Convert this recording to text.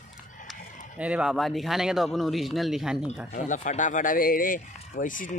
अरे बाबा, दिखाने का तो अपन ओरिजिनल दिखाने का. मतलब फटाफट अबे एड़े वैसी.